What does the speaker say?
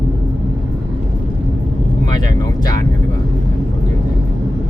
มาจากหนองจานกันหรือเปล่ารถเยอะแยะ